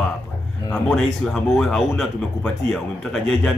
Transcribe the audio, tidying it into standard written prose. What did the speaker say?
Hapa ambao unahisi ambao wewe hauna tumekupatia. Umemtaka Jejan.